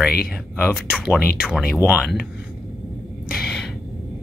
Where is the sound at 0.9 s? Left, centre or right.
Centre.